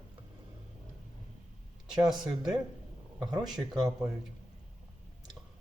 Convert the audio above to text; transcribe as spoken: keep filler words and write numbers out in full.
Час іде, гроші капають.